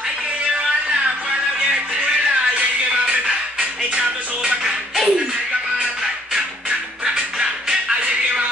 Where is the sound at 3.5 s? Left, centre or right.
Right.